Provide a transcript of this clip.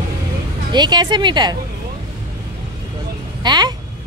ये कैसे मीटर है?